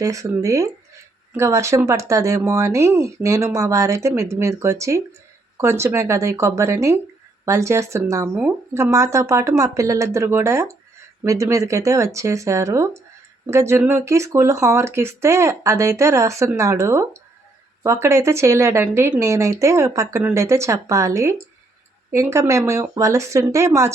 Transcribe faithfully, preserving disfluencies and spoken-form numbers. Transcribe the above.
ఉంది. ఇంకా వర్షం పడుతుందేమో అని నేను మా వారైతే మిద్ది మీదకి వచ్చి కొంచెమే కదా ఈ కొబ్బరిని వలిచేస్తున్నాము. ఇంకా మాతో పాటు మా పిల్లలిద్దరు కూడా మిద్ది మీదకైతే వచ్చేసారు. ఇంకా జున్నుకి స్కూల్లో హోంవర్క్ ఇస్తే అదైతే రాస్తున్నాడు. ఒక్కడైతే చేయలేడండి, నేనైతే పక్క నుండి అయితే చెప్పాలి. ఇంకా మేము వలుస్తుంటే మా.